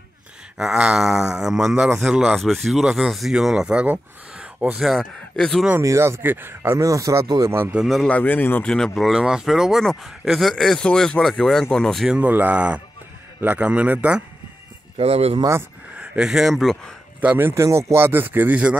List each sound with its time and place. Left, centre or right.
0.6 s speech: centre
4.8 s speech: centre
5.8 s speech: right
6.8 s speech: right
7.4 s speech: right
7.7 s speech: centre
8.1 s a man's voice: left
8.6 s speech: centre
8.9 s speech: centre
12.1 s speech: right
16.3 s speech: centre
17.4 s speech: right
17.6 s speech: right
17.9 s speech: right